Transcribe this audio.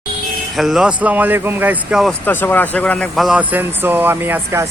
Hello, আসসালামু আলাইকুম guys, কি অবস্থা সবার? আশা করি অনেক ভালো আছেন। সো আমি আজকে।